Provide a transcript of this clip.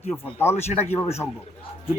ফল, তাহলে সেটা কিভাবে সম্ভব? যদি